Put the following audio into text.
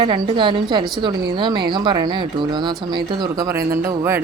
രണ്ട് കാലും ചലിച്ചു തുടങ്ങിയെന്ന് മേഘം പറയണ കേട്ടുല്ലോ. ആ സമയത്ത് ദുർഗ പറയുന്നുണ്ട്, ഉവ്വ.